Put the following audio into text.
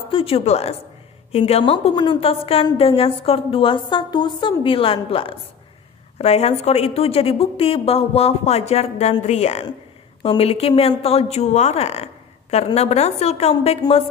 17 hingga mampu menuntaskan dengan skor 21-19. Raihan skor itu jadi bukti bahwa Fajar dan Drian memiliki mental juara karena berhasil comeback.